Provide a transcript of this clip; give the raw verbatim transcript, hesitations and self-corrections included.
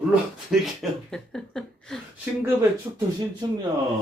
불러드릴게요. 신급의 축토 신축년.